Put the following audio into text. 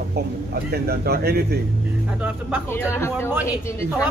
Pump attendant or anything. I don't have to back out any more money.